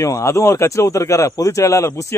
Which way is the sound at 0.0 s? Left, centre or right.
Left.